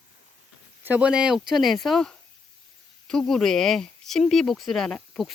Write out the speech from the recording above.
저번에 옥천에서 두 그루의 신비복숭아라는.